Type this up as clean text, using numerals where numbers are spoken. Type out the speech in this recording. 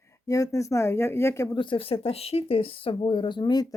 Я от не знаю, як я буду це все тащити з собою, розумієте?